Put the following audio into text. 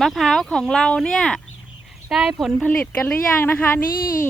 มะพร้าวของเราเนี่ย ได้ผลผลิตกันหรือยังนะคะ นี่